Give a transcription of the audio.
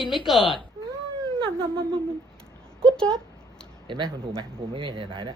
ไม่เกิด Good job เห็นไหมคุณถูกไหมผมไม่เห็นไหนนะ